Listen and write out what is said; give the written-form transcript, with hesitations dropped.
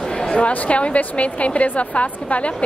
Eu acho que é um investimento que a empresa faz que vale a pena.